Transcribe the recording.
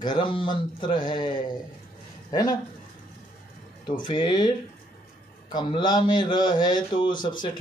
गरम मंत्र है, है ना। तो फिर कमला में र है तो सबसे।